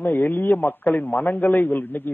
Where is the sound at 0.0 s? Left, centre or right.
Left.